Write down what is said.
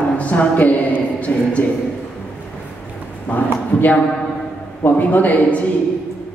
生嘅奇蹟。馬太福音話俾我哋知。